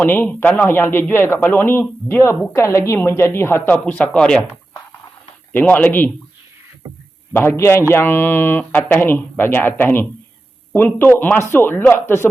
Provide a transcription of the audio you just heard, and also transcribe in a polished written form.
Ni, tanah yang dia jual kat Pak Long ni, dia bukan lagi menjadi harta pusaka dia. Tengok lagi. Bahagian yang atas ni, bahagian atas ni. Untuk masuk lot tersebut.